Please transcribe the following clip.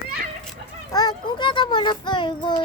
아, 구겨져 버렸어, 이거.